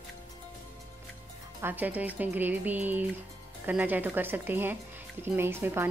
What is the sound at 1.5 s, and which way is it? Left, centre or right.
Speech, centre.